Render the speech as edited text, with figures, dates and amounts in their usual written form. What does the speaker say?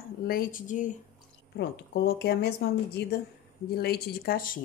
Leite de... Pronto, coloquei a mesma medida de leite de caixinha.